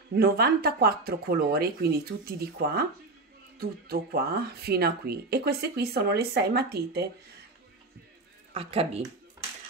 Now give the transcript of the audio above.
94 colori, quindi tutti di qua, tutto qua, fino a qui. E queste qui sono le 6 matite HB.